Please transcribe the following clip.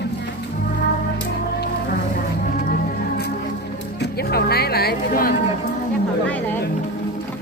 อย่าเข้าในหลายพี่น้อง อย่าเข้าในหลาย